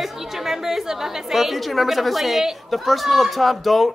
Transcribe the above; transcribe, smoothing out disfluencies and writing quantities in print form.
Future members of FSA. For future members of FSA, the first rule of thumb, don't